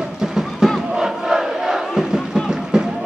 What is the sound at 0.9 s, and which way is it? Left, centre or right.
Crowd, centre.